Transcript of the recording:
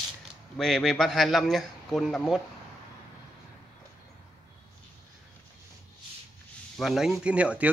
BB 25 nhé, côn 51. Và lấy những tín hiệu tiêu.